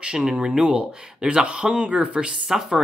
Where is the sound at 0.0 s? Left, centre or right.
Centre.